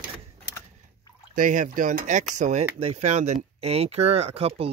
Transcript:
They have done excellent. They found an anchor, a couple